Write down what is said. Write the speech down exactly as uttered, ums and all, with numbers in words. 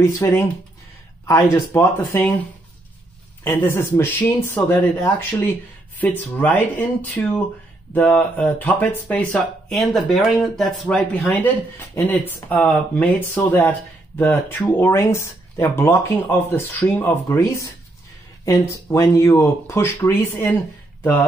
Grease fitting. I just bought the thing, and this is machined so that it actually fits right into the uh, top hat spacer and the bearing that's right behind it. And it's uh, made so that the two O-rings, they're blocking off the stream of grease. And when you push grease in, the